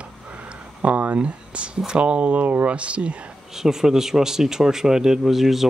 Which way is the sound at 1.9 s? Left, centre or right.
Right.